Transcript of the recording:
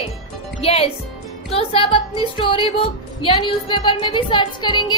Yes, तो सब अपनी स्टोरी बुक या न्यूज़पेपर में भी सर्च करेंगे।